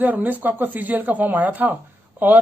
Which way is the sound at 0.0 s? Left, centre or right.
Right.